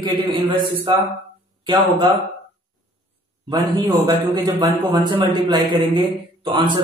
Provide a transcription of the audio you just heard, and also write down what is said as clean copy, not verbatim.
Inverse इसका क्या होगा, 1 ही होगा, क्योंकि जब 1 को 1 से मल्टीप्लाई करेंगे तो आंसर।